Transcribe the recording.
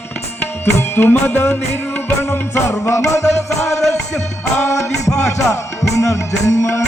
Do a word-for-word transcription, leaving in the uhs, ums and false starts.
ക്രിസ്തുമത നിരൂപണം സർവമത സാരസ്യം ആദിഭാഷ പുനർജന്മ.